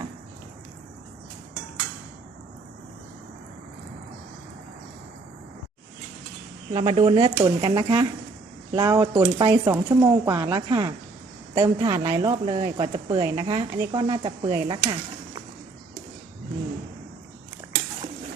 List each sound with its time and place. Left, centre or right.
6.7 s a woman's voice: right